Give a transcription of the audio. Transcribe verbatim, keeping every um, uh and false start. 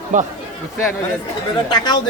বাহ। বুঝছেন? টাকাও।